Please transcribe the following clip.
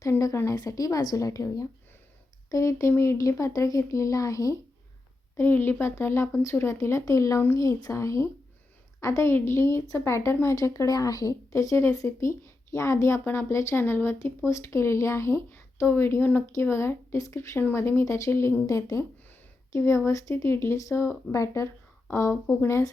थंड करण्यासाठी बाजूला ठेवूया. तर इथे मी इडली पात्र घेतलेलं आहे. तर इडली पात्राला आपण सुरुवातीला तेल लावून घ्यायचं आहे. आता इडलीचं बॅटर माझ्याकडे आहे, त्याची रेसिपी याआधी आपण आपल्या चॅनलवरती पोस्ट केलेली आहे, तो व्हिडिओ नक्की बघा. डिस्क्रिप्शनमध्ये मी त्याची लिंक देते की व्यवस्थित इडलीचं बॅटर फुगण्यासाठी.